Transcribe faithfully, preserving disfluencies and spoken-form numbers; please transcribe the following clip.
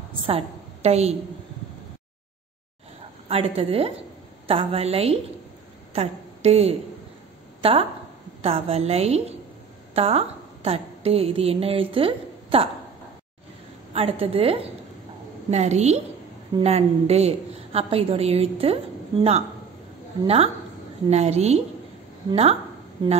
சட்டை. அடுத்தது தவளை தட்டு. த தவளை, த தட்டு. இது என்ன எழுத்து? த. அடுத்தது நரி நண்டு. அப்ப இதோட எழுத்து ந. ந நரி, ந.